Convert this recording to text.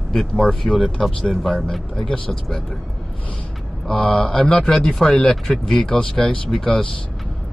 Bit more fuel, it helps the environment. I guess that's better. I'm not ready for electric vehicles, guys, because